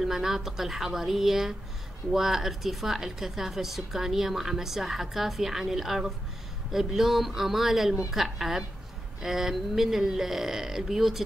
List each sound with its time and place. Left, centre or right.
0.0 s a woman's voice: centre